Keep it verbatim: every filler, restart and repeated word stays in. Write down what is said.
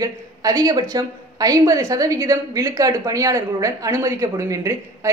அதிகபட்சம் ஐம்பது சதவிகிதம் விழுக்காடு பணியாளர்களுடன் அனுமதிக்கப்படும் என்று.